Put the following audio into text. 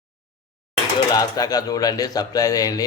Video last దాకా చూడండి, subscribe చేయండి.